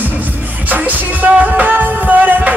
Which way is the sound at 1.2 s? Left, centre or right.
Right.